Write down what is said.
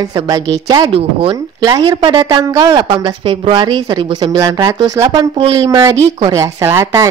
Sebagai Cha Do-hoon, lahir pada tanggal 18 Februari 1985 di Korea Selatan.